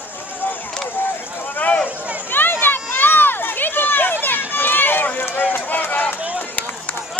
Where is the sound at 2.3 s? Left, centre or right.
Left.